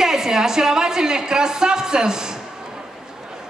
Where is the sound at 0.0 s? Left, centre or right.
Centre.